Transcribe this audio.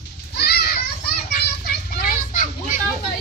Guys, ini tahu nggak?